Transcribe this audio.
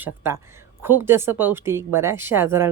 शकता. खूप जास्त पौष्टिक, बऱ्याचशा आजारांवर.